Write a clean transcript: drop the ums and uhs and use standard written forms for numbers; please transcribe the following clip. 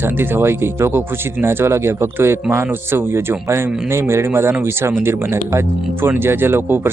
શાંતિ છવાઈ ગઈ. લોકો ખુશીથી નાચવા લાગ્યા. ભક્તોએ એક મહાન ઉત્સવ યોજ્યો અને મેલડી માતાનું વિશાળ મંદિર બનાવ્યું. આજ પણ જ્યાં જ્યાં લોકો.